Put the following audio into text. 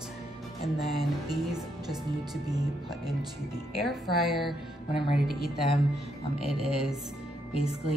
And then these just need to be put into the air fryer when I'm ready to eat them. It is basically